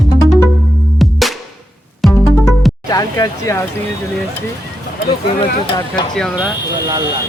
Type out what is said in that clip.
চাট খাচ্ছি, হাউসিংয়ে চলে এসেছি, দেখতে পাচ্ছ চাট খাচ্ছি আমরা, পুরো লাল লাল।